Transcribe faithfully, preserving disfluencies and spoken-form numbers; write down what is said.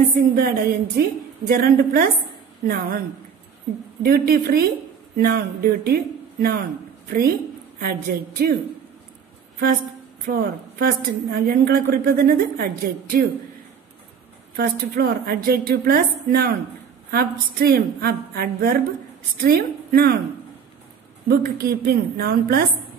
Dancing bird I N G gerund plus noun. Duty free noun, duty noun, free adjective. First floor, first எண்களை குறிப்பது என்னது? Adjective. First floor adjective plus noun. Up stream, up adverb, stream noun. Book keeping noun plus.